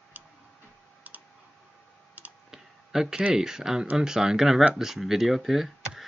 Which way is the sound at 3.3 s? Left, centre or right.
Centre.